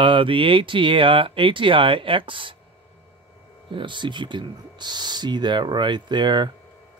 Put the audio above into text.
The ATI X, let's see if you can see that right there.